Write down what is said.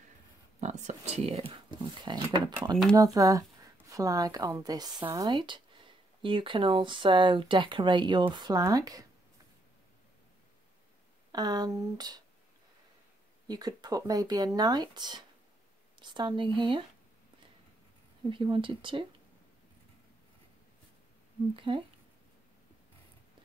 That's up to you. Okay, I'm going to put another flag on this side. You can also decorate your flag, and you could put maybe a knight standing here if you wanted to. Okay.